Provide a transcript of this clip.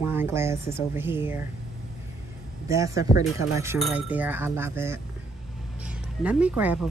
Wine glasses over here. That's a pretty collection right there. I love it. Let me grab a